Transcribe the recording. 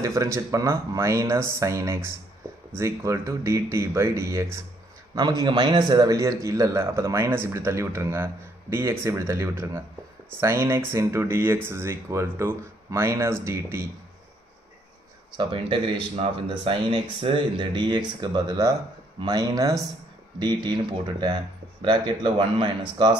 Differentiate பண்ணால் minus sin x is equal to dt by dx. நமக்கு இங்கே minus ஏதாவது வெளியே இருக்குது? இல்லை இல்லை. அப்போ அந்த மைனஸ் இப்படி தள்ளி விட்டுருங்க, dx இப்படி தள்ளி விட்டுருங்க. Sin x into dx is equal to minus dt. So அப்போ இன்டகிரேஷன் ஆஃப் இந்த sin x இந்த dxக்கு பதிலாக மைனஸ் டிடின்னு போட்டுட்டேன். ப்ராக்கெட்டில் 1 மைனஸ் காஸ்.